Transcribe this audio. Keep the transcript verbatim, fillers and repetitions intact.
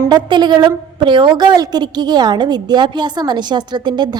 കണ്ടെത്തലുകളും പ്രയോഗവൽക്കരിക്കുകയാണ് വിദ്യാഭ്യാസ മനഃശാസ്ത്രത്തിന്റെ.